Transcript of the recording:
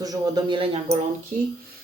Służyło do mielenia golonki.